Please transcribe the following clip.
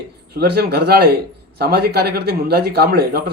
सुदर्शन घरजाळे, सामाजिक कार्यकर्ते मुंजाजी कांबळे, डॉक्टर.